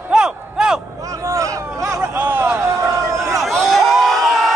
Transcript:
Go! Go! Come on!